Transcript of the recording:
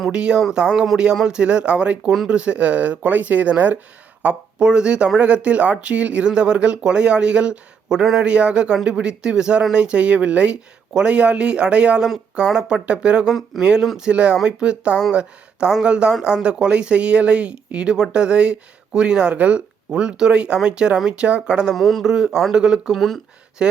தாங்க முடியாமல் சிலர் அவரை கொலை செய்தனர். அப்பொழுது தமிழகத்தில் ஆட்சியில் இருந்தவர்கள் கொலையாளிகள் உடனடியாக கண்டுபிடித்து விசாரணை செய்யவில்லை. கொலையாளி அடையாளம் காணப்பட்ட பிறகும் மேலும் சில அமைப்பு தாங்கள்தான் அந்த கொலை செயலை ஈடுபட்டதை கூறினார்கள். உள்துறை அமைச்சர் அமித்ஷா கடந்த 3 ஆண்டுகளுக்கு முன்.